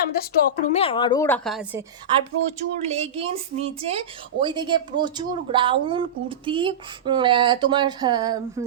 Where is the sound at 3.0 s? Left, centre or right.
Right.